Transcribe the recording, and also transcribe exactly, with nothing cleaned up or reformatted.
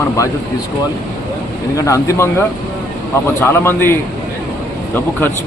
మన బాధ్యత తీసుకోవాలి. ఎందుకంటే అంతిమంగా పాపం చాలా మంది డబ్బు ఖర్చు.